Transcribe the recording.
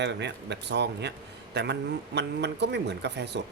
แบบเนี้ยแบบซองเนี้ยแต่มันก็ไม่เหมือนกาแฟสด